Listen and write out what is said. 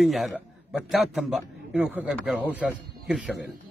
Yahaba bataatanba inuu ka qayb galo hawshaas Hirshabelle.